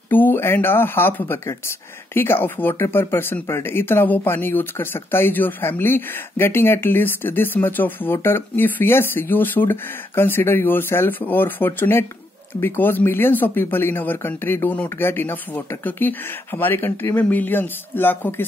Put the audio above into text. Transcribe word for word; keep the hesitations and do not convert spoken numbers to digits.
Two and a half buckets, ठीक है, of water per person per day, इतना वो पानी use कर सकता है। Is your family getting at least this much of water? If yes, you should consider yourself और fortunate because millions of people in our country do not get enough water, क्योंकि हमारी country में millions, लाखों की।